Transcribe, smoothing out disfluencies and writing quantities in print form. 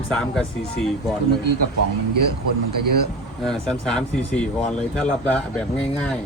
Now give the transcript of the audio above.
3กับ44ก่อนเลย เมื่อกี้กระป๋องมันเยอะคนมันก็เยอะ 33 44ก่อนเลย ถ้ารับแบบง่ายๆ